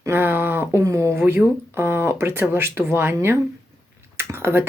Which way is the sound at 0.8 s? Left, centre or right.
Right.